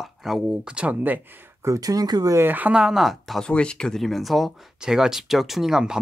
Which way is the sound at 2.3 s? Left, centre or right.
Right.